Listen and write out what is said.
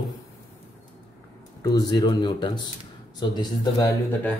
20 newtons. So this is the value that I